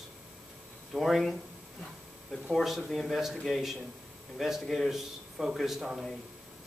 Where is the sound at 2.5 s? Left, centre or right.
Centre.